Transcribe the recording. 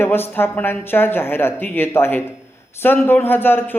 व्यवस्थापनांच्या जाहिराती येत आहेत. सन 2024.